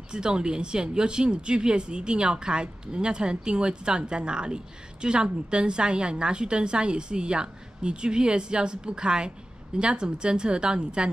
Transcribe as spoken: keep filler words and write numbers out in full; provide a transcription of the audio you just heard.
自动连线，尤其你 G P S 一定要开，人家才能定位知道你在哪里。就像你登山一样，你拿去登山也是一样，你 G P S 要是不开，人家怎么侦测得到你在？